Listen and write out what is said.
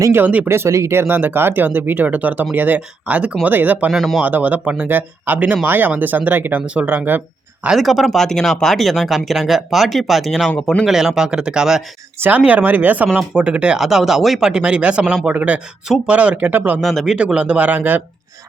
நீங்கள் வந்து இப்படியே சொல்லிக்கிட்டே இருந்தால் அந்த கார்த்தியை வந்து வீட்டை விட்டு துரத்த முடியாது. அதுக்கு எதை பண்ணணுமோ அதை பண்ணுங்க அப்படின்னு மாயா வந்து சந்திரா கிட்ட வந்து சொல்கிறாங்க. அதுக்கப்புறம் பார்த்தீங்கன்னா பாட்டியை தான் காமிக்கிறாங்க. பாட்டி பார்த்தீங்கன்னா அவங்க பொண்ணுங்களை எல்லாம் பார்க்கறதுக்காக சாமியார் மாதிரி வேஷமெல்லாம் போட்டுக்கிட்டு, அதாவது அவ்வை பாட்டி மாதிரி வேஷமெல்லாம் போட்டுக்கிட்டு சூப்பராக ஒரு கெட்டப்பில் வந்து அந்த வீட்டுக்குள்ளே வந்து வராங்க.